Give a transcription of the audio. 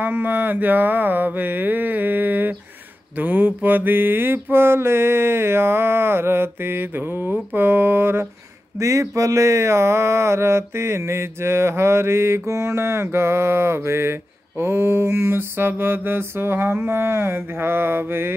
हम ध्यावे। धूप दीप ले आरती, धूप और दीप ले आरती, निज हरि गुण गावे। ओम शब्द सोहम ध्यावे।